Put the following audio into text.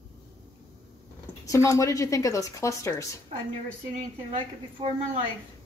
So Mom, what did you think of those clusters? I've never seen anything like it before in my life.